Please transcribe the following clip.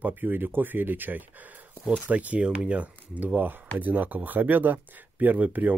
Попью или кофе, или чай. Вот такие у меня два одинаковых обеда. Первый прием.